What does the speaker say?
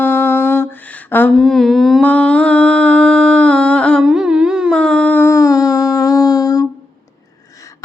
అమ్మా అమ్మా.